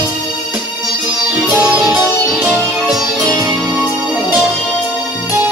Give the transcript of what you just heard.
(no speech)